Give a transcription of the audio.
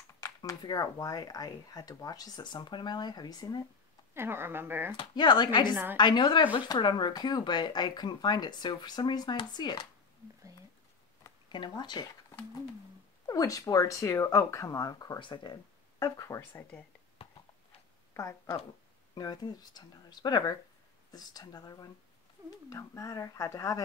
I'm gonna figure out why I had to watch this at some point in my life. Have you seen it? I don't remember. Yeah, like Maybe not. I know that I've looked for it on Roku, but I couldn't find it. So for some reason I had to see it. Gonna watch it. Witchboard 2. Oh, come on. Of course I did. Of course I did. Five. Oh, no, I think it was $10. Whatever. This is $10 one. Don't matter. Had to have it.